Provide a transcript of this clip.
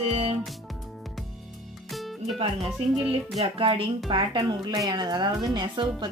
இங்கே பாருங்க, single lift ஜக்கார்டிங் pattern உருளையானது, அதாவது நெசவு.